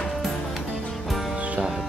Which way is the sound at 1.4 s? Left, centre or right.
Right.